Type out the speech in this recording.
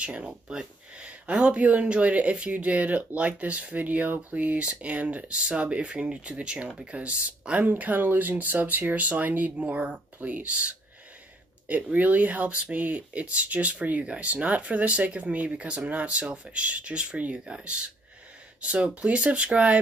Channel. But I hope you enjoyed it. If you did, like this video, please, and sub if you're new to the channel, because I'm kind of losing subs here, so I need more, please. It really helps me. It's just for you guys. Not for the sake of me, because I'm not selfish. Just for you guys. So please subscribe.